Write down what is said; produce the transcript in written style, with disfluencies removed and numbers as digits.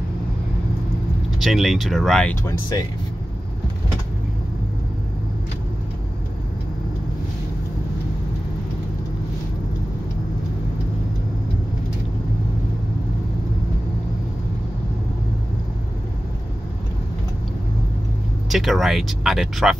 Change lane to the right when safe. Take a right at the traffic.